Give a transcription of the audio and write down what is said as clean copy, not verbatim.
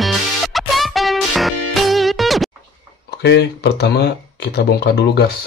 Oke, pertama kita bongkar dulu guys.